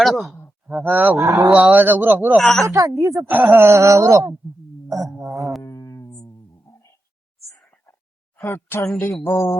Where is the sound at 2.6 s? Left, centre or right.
Right.